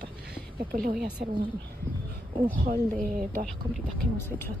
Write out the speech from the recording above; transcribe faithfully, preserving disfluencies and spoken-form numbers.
Después les voy a hacer un, un haul de todas las compritas que hemos hecho.